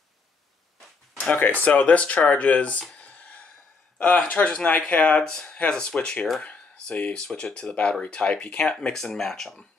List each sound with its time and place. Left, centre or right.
1.3 s speech: left
2.8 s a sound: centre
4.3 s speech: left